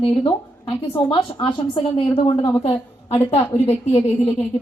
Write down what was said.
നേരുന്നു. Thank you so much. ആശംസകൾ നേർന്നുകൊണ്ട് നമുക്ക് അടുത്ത ഒരു വ്യക്തിയെ വേദിയിലേക്ക് എനിക്ക്.